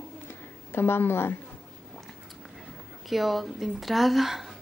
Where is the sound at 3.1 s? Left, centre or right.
Centre.